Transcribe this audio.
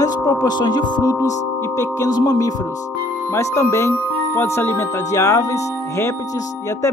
Grandes proporções de frutos e pequenos mamíferos, mas também pode se alimentar de aves, répteis e até